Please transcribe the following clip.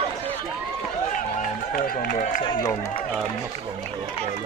And the third one works at Long, not at Long Hill, at the